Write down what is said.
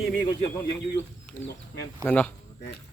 มีคนเชื่อมทองเหลืองอยู่ แม่นบ่ แม่น แม่นบ่ แต่